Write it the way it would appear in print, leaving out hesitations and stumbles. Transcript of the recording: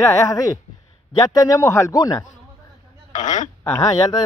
Mira, es así. Ya tenemos algunas. Ajá. Ajá, ya.